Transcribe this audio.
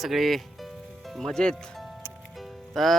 सगळे मजेत? तर.